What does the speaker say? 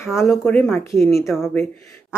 ভালো করে মাখিয়ে নিতে হবে।